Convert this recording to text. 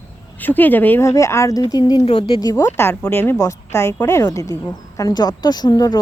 শুকিয়ে যাবে। এইভাবে আর 2-3 দিন রোদে দিব, তারপরে আমি বস্তায় করে রোদে দিব, কারণ যত সুন্দর।